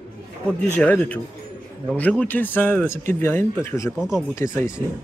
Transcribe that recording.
Pour digérer de tout. Donc j'ai goûté ça, cette petite verrine, parce que je n'ai pas encore goûté ça ici.